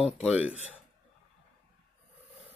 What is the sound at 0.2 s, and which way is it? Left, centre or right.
Speech, centre.